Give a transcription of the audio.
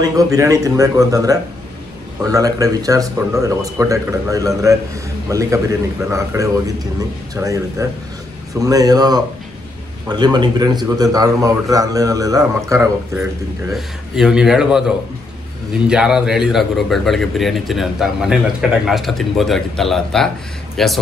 ನಿಂಗೂ ಬಿರಿಯಾನಿ ತಿನ್ನಬೇಕು ಅಂತಂದರೆ ಒಂದು ನಾಲ್ಕು ಕಡೆ ವಿಚಾರಿಸ್ಕೊಂಡು, ಇಲ್ಲ ಹೊಸಕೋಟೆ ಕಡೆನೋ ಇಲ್ಲಾಂದರೆ ಮಲ್ಲಿಕಾ ಬಿರಿಯಾನಿ ಕಡೆನೋ ಆ ಕಡೆ ಹೋಗಿ ತಿನ್ನಿ, ಚೆನ್ನಾಗಿರುತ್ತೆ. ಸುಮ್ಮನೆ ಏನೋ ಅಲ್ಲಿ ಮನೆಗೆ ಬಿರಿಯಾನಿ ಸಿಗುತ್ತೆ ಅಂತ ಆರ್ಡರ್ ಮಾಡಿಬಿಟ್ರೆ ಆನ್ಲೈನಲ್ಲೆಲ್ಲ ಮಕ್ಕರಾಗಿ ಹೋಗ್ತೀರ, ಹೇಳ್ತೀನಿ ಕೇಳಿ. ಇವಾಗ ನೀವು ಹೇಳ್ಬೋದು, ನಿಮ್ಗೆ ಯಾರಾದ್ರೂ ಹೇಳಿದ್ರ ಗುರು ಬೆಳಗ್ಗೆ ಬಿರಿಯಾನಿ ತಿನ್ನಿ ಅಂತ, ಮನೇಲಿ ಅಚ್ಚುಕಟ್ಟಾಗಿ ನಾಷ್ಟ ತಿನ್ಬೋದಾಗಿತ್ತಲ್ಲ ಅಂತ. ಎಸ್.